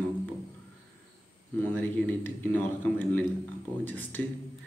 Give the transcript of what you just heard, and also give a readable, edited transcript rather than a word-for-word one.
നോക്കുമ്പോൾ 3:30-ക്ക് എണീറ്റ് പിന്നെ ഉറക്കം വരുന്നില്ല. അപ്പോൾ ജസ്റ്റ്.